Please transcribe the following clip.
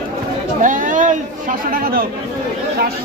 এই 700 টাকা দাও।